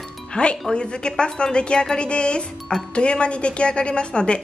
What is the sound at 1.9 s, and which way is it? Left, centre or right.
A woman's voice, left.